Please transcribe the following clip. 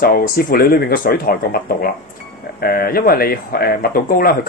就視乎你裏面個水苔個密度啦。因為你密度高啦，佢。